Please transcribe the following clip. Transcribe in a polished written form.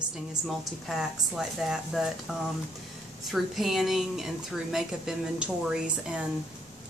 Is multi-packs like that, but through panning and through makeup inventories and